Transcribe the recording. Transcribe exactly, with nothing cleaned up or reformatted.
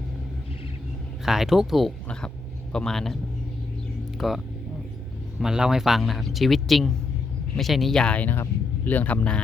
ขายถูกๆนะครับ ประมาณนั้น ก็ มาเล่าให้ฟังนะครับ ชีวิตจริง ไม่ใช่นิยายนะครับ เรื่องทำนา